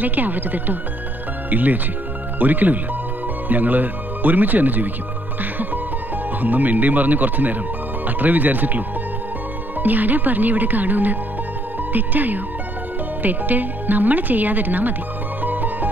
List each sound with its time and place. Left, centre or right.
0.0 s speech: right
6.4 s speech: right
15.4 s music: right